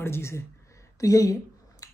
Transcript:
मर्जी से। तो यही है।